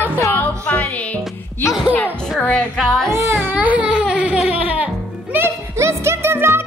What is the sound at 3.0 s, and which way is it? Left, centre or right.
Baby cry, right.